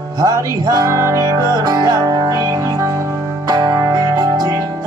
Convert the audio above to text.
Hari-hari berganti.